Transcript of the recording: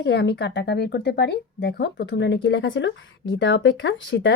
আমি কার টাকা বের করতে পারি? দেখো, প্রথম লাইনে কি লেখা ছিল? গীতা অপেক্ষা সীতার।